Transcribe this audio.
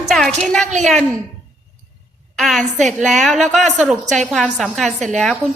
จากที่นักเรียน อ่านเสร็จแล้วแล้วก็สรุปใจความสำคัญเสร็จแล้วคุณ